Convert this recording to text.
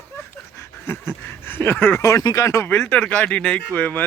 રોનકાનું filter કાઢી નાખ્યું એમાં.